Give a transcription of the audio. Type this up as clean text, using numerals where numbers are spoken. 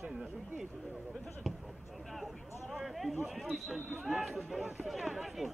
I musi ustąpić miejsce, bo on chce.